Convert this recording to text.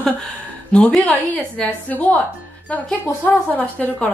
伸びがいいですね。すごい。なんか結構サラサラしてるから。